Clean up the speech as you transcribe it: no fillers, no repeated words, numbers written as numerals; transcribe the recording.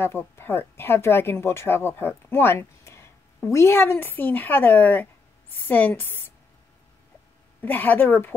Have Dragon Will Travel Part 1. We haven't seen Heather since the Heather Report.